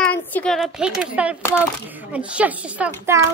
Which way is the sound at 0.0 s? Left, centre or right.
Centre.